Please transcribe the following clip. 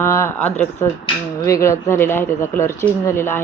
अद्रकचं वेगळंच झालेलं आहे, त्याचा कलर चेंज झालेला आहे.